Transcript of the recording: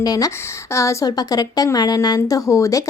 ಉಂಡೆನ ಸ್ವಲ್ಪ ಕರೆಕ್ಟಾಗಿ ಮಾಡೋಣ ಅಂತ ಹೋದೆ.